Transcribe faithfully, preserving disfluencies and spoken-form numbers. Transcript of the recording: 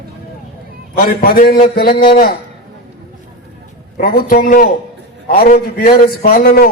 మరి పదేళ్ల తెలంగాణ ప్రభుత్వంలో, ఆ రోజు బీఆర్ఎస్ పాలనలో.